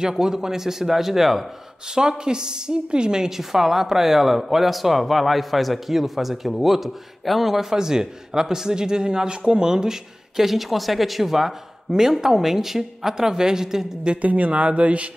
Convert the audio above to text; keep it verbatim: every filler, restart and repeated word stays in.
De acordo com a necessidade dela. Só que simplesmente falar para ela, olha só, vai lá e faz aquilo, faz aquilo outro, ela não vai fazer. Ela precisa de determinados comandos que a gente consegue ativar mentalmente através de ter determinadas